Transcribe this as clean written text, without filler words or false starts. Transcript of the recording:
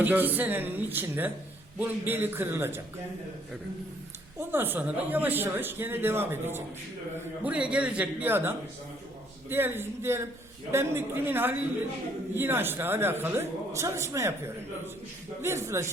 2 senenin içinde bunun beli kırılacak. Evet. Ondan sonra da yavaş yavaş gene devam edecek. Buraya gelecek bir adam diyelim ben Mükrimin Halil Yinanç'la alakalı çalışma yapıyorum diyecek. Ver flaşı.